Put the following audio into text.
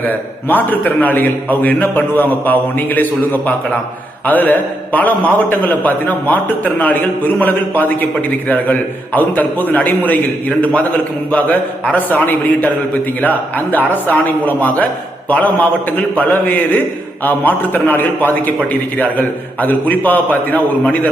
மாற்றுத்திறனாளிகள் அவங்க என்ன பண்ணுவாங்க பாவம், நீங்களே சொல்லுங்க பார்க்கலாம். அதுல பல மாவட்டங்கள்ல பாத்தீங்கன்னா மாற்றுத்திறனாளிகள் பெருமளவில் பாதிக்கப்பட்டிருக்கிறார்கள். அதுவும் தற்போது நடைமுறையில் 2 மாதங்களுக்கு முன்பாக அரசு ஆணை வெளியிட்டார்கள் பார்த்தீங்களா? அந்த அரசு ஆணை மூலமாக பல மாவட்டங்கள் பலவேறு மாற்றுத்திறனாளிகள் பாதிக்கப்பட்டிருக்கிறார்கள். அதில் குறிப்பாக பார்த்தீங்கன்னா ஒரு மனிதர்.